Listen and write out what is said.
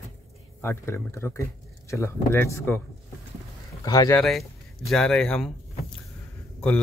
8 kilometre. Okay, चलो, let's go. कहाँ जा रहे? जा रहे हम.